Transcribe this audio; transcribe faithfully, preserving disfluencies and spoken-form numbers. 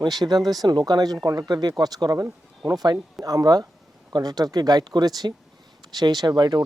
উনি সিদ্ধান্ত নিয়েছেন লোকাল একজন কন্ট্রাক্টর দিয়ে কাজ করাবেন, কোনো ফাইন। আমরা কন্ট্রাক্টরকে গাইড করেছি, সেই হিসাবে বাড়িটা।